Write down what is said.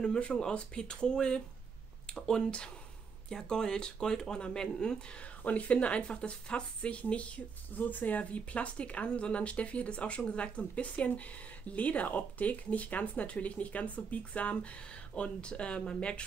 Mischung aus Petrol und ja, Gold, Goldornamenten. Und ich finde einfach, das fasst sich nicht so sehr wie Plastik an, sondern Steffi hat es auch schon gesagt, so ein bisschen Lederoptik. Nicht ganz natürlich, nicht ganz so biegsam. Und man merkt